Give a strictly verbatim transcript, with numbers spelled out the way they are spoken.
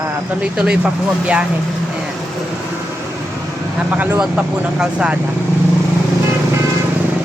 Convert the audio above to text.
Ah, tuloy-tuloy pa po ang biyahe. Ayan. Napakaluwag pa po ng kalsada.